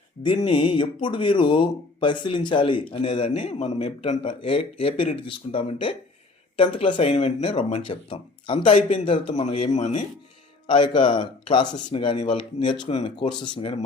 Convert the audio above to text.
దీన్ని ఎప్పుడు వీరు పరిశీలించాలి అనేదాన్ని మనం ఎప్పుడంట ఏ ఏ పీరియడ్ తీసుకుంటామంటే 10th class అయిన వెంటనే రమ్మని చెప్తాం. అంతా అయిపోయిన తర్వాత మనం ఏమని ఆ యొక్క క్లాసెస్ని కానీ వాళ్ళు నేర్చుకునే కోర్సెస్ని కానీ.